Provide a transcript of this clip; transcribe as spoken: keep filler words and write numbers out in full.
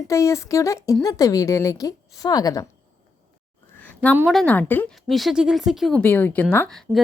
S കെയുടെ ഇന്നത്തെ വീഡിയോയിലേക്ക് സ്വാഗതം. നമ്മുടെ നാട്ടിൽ വിഷചികിത്സയ്ക്ക് ഉപയോഗിക്കുന്ന.